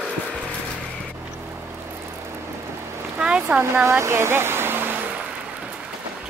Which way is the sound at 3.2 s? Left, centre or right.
Right.